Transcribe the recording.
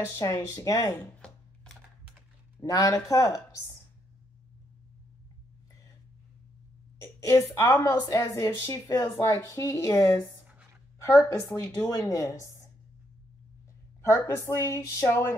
Has changed the game. Nine of Cups. It's almost as if she feels like he is purposely doing this. Purposely showing